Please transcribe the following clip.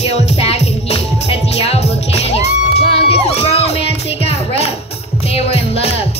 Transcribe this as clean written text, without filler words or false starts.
Was packing heat at Diablo Canyon. Long distance romance, it got rough. They were in love.